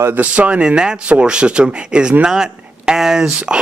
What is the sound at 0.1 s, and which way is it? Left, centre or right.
Speech, right.